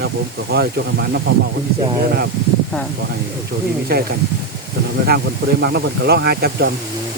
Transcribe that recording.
ครับผมก็ขอให้โชคให้หมานน้ำพอเมาคนพิเศษด้วยนะครับ ค่ะ ขอให้โชคดีไม่ใช่กันสำหรับในทางคนผู้ใดมักน้ำเพิ่นก็ลองหาจับจอง